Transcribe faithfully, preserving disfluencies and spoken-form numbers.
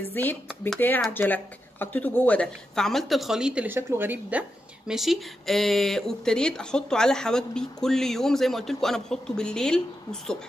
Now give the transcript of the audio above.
زيت بتاع جلاك، حطيته جوه ده، فعملت الخليط اللي شكله غريب ده، ماشي. آه وابتديت احطه على حواجبي كل يوم، زي ما قلت لكم أنا بحطه بالليل والصبح.